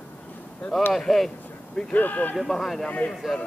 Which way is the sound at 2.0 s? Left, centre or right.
Left.